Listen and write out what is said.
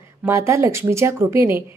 माता लक्ष्मीच्या कृपेने.